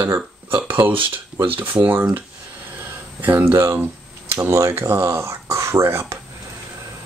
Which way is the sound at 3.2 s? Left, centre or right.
Right.